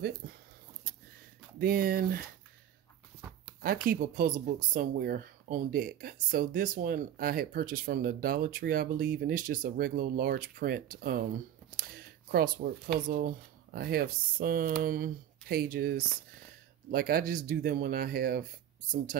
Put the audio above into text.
It. Then I keep a puzzle book somewhere on deck. So this one I had purchased from the Dollar Tree, I believe, and it's just a regular large print crossword puzzle. I have some pages, like I just do them when I have some time.